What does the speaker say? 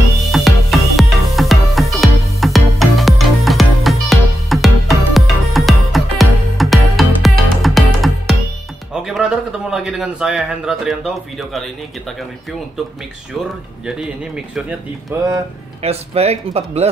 Oke brother, ketemu lagi dengan saya Hendra Trianto. Video kali ini kita akan review untuk mixture. Jadi ini mixturnya tipe SPX 14.